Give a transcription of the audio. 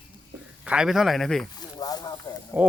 ขายไปเท่าไหร่นะพี่ 1,500,000 โอ้